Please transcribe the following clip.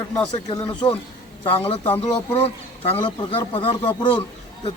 कीटकनाशक केले नसून चांगलं तांदूळ वापरून, चांगला प्रकार पदार्थ वापरून ते.